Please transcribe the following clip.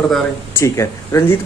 बता रहे हैं। ठीक है रंजीत।